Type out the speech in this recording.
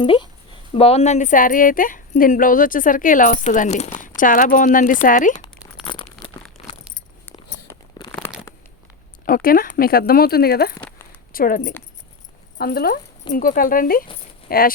అండి. బాగుందండి శారీ అయితే. దీని బ్లౌజ్ వచ్చేసరికి ఇలా వస్తుందండి. చాలా బాగుందండి శారీ. ఓకేనా, మీకు అర్థమవుతుంది కదా చూడండి. అందులో ఇంకో కలర్ అండి, యాష్.